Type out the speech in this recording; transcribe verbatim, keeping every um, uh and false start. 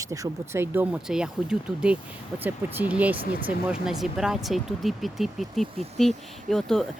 Щоб оцей дом, оце я ходю туди, оце по цій лестниці можна зібратися і туди піти, піти, піти. І ото.